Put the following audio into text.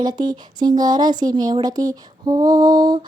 ಗೆಳತಿ, ಸಿಂಗಾರ ಸೀಮೆ ಒಡತಿ, ಓ.